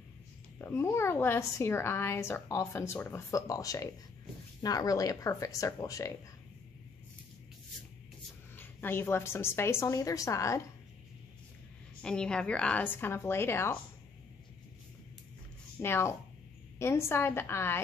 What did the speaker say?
But more or less, your eyes are often sort of a football shape, not really a perfect circle shape. Now you've left some space on either side, and you have your eyes kind of laid out. Now, inside the eye,